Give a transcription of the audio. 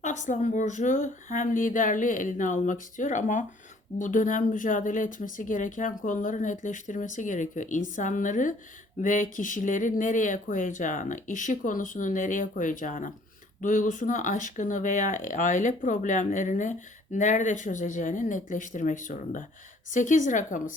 Aslan Burcu hem liderliği eline almak istiyor ama bu dönem mücadele etmesi gereken konuları netleştirmesi gerekiyor. İnsanları ve kişileri nereye koyacağını, işi konusunu nereye koyacağını, duygusunu, aşkını veya aile problemlerini nerede çözeceğini netleştirmek zorunda. 8 rakamı.